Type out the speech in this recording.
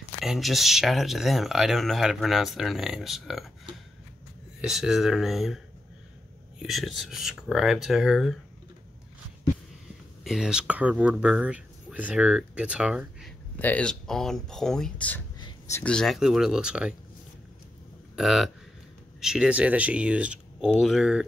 And just shout out to them. I don't know how to pronounce their name, so this is their name. You should subscribe to her. It has Cardboard Bird with her guitar. That is on point. It's exactly what it looks like. She did say that she used older